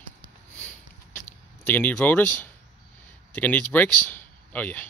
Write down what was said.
Think I need rotors? Think I need brakes? Oh yeah.